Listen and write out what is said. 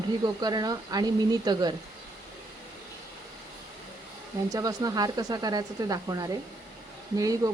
पांढरी गोकर्ण आणि मिनी तगर यांच्यापासून हार कसा करायचा ते दाखवणार आहे. निळी.